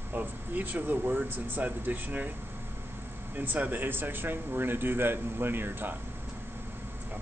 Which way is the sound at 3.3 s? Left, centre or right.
Right.